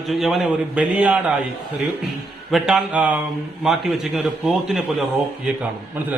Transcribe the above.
യവനെ ഒരു ബലിയാടായി, ഒരു വെട്ടാൻ മാറ്റി വെച്ചിരിക്കുന്ന ഒരു പോത്തിനെ പോലെ റോക്കിയെ കാണും. മനസ്സിലായി?